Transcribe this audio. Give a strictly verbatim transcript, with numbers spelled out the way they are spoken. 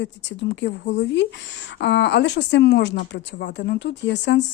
Ці думки в голові, а, але що з цим можна працювати? Ну, тут є сенс.